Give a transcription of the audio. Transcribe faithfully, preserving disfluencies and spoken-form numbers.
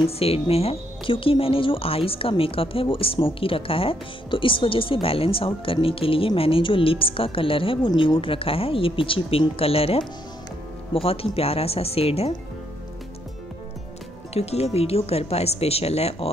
Shade में है। क्योंकि मैंने जो आईज़ का मेकअप है वो स्मोकी रखा है, तो इस वजह से बैलेंस आउट करने के लिए मैंने जो लिप्स का कलर है वो न्यूड रखा है। ये पीची पिंक कलर है, बहुत ही प्यारा सा शेड है। क्योंकि ये वीडियो गरबा स्पेशल है और।